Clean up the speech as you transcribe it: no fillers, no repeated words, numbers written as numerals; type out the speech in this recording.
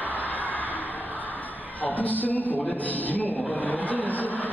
好不生活的题目哦，你们真的是。